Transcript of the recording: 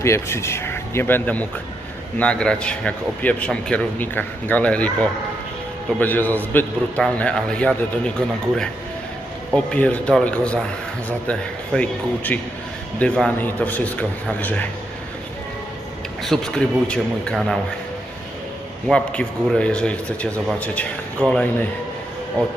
Pieprzyć. Nie będę mógł nagrać, jak opieprzam kierownika galerii, bo to będzie za zbyt brutalne, ale jadę do niego na górę. Opierdolę go za te fake Gucci, dywany i to wszystko. Także subskrybujcie mój kanał. Łapki w górę, jeżeli chcecie zobaczyć kolejny odcinek.